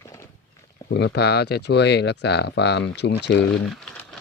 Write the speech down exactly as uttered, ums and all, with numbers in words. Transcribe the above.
ขุยมะพร้าวจะช่วยรักษาความชุ่มชื้น